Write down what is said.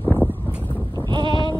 And